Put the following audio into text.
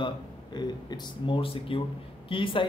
It's more secure. Key